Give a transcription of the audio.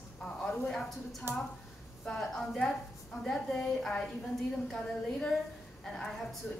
all the way up to the top. But on that day, I even didn't got a ladder, and I have to.